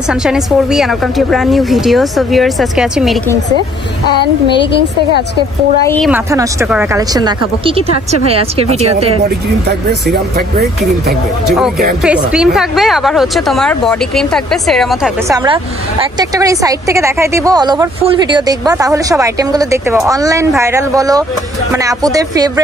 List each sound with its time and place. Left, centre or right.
0.1 s speech: centre
5.9 s a woman's voice: centre
12.0 s speech: centre
15.3 s a woman's voice: centre